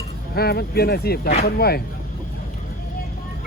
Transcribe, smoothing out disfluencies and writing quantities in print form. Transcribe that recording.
ถ้ามันเปลี่ยนอาชีพจากคอนวอย